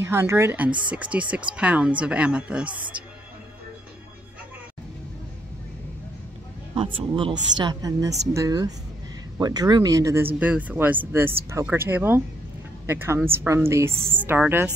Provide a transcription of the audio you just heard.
166 pounds of amethyst. Lots of little stuff in this booth. What drew me into this booth was this poker table. It comes from the Stardust.